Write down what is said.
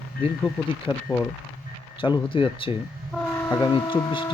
দীর্ঘ প্রতীক্ষার পর চালু হতে যাচ্ছে আগামী 24।